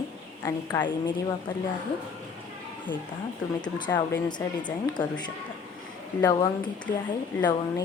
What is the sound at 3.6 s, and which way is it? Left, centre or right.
A woman's voice, centre.